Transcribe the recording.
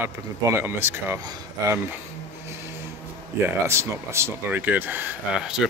Open the bonnet on this car. Yeah, that's not very good. I do